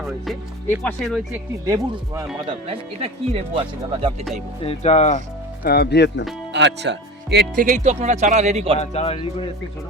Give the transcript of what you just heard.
রয়েছে। এ পাশে রয়েছে একটি লেবুর মাদার প্ল্যান্ট। এটা কি লেবু আছে দাদা, জানতে চাইবো। এটা ভিয়েতনাম। আচ্ছা, এর থেকেই তো আপনারা চারা রেডি করেন? চারা রেডি করে একটু ছোট।